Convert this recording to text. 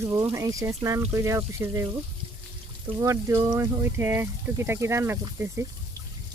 এসে স্নান করে অফিসে যাব। তো বর দিও উঠে টুকিটাকি রান্না করতেছি।